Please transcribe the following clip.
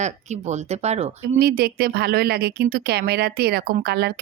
কি বলতে পারো? এমনি দেখতে ভালোই লাগে, কিন্তু ক্যামেরাতে এরকম কালার।